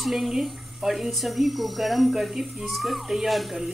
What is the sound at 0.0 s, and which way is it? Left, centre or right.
Speech, centre.